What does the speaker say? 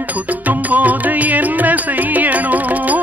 குத்தும் போது என்ன செய்யணும்?